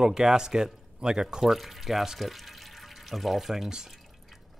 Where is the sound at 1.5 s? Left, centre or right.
Centre.